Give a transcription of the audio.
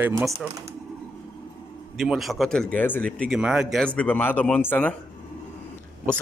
ماستر. دي ملحقات الجهاز اللي بتيجي معاه. الجهاز بيبقى معاه ضمان سنة. بص.